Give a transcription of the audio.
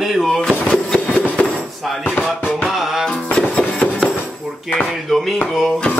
Amigos, salimos a tomar, porque el domingo.